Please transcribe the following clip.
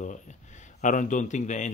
I don't think the